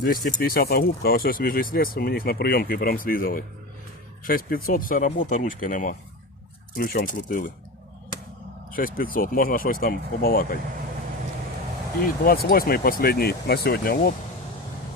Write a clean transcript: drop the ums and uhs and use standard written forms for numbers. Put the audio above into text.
250 губка, ось ось свіжий срез, мені їх на прийомки прям срізали. 6500, вся робота, ручки нема. Ключом крутили. 6500, можна щось там побалакати. І 28-й, последний на сьогодні лот.